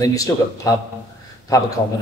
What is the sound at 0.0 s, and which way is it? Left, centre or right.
Speech, centre.